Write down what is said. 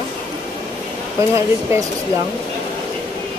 100 pesos lang.